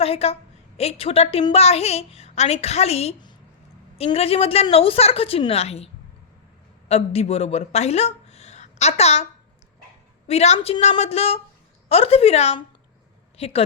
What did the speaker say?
आहे का? एक छोटा टिंब आहे आणि खाली इंग्रजीमधल्या 9 सारखं चिन्ह आहे. अगदी बरोबर, पाहिलं? आता विरामचिन्हामधलं अर्धविराम हे.